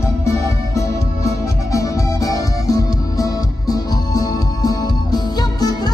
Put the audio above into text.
Y aunque